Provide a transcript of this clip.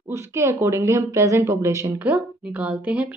उसके अकॉर्डिंगली हम present population का निकालते हैं।